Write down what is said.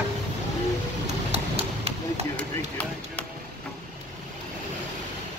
Thank you, thank you.